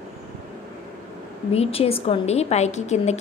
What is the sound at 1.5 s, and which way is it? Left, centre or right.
A woman's voice, left.